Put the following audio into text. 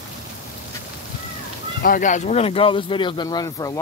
All right, guys, we're going to go. This video's been running for a long